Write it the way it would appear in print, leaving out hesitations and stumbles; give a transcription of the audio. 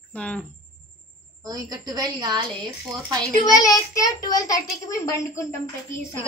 ఇంకా 12 కాలే, 4 5. 12 అయితే 12:30కి మేము పండుకుంటాం ప్రతిసారి.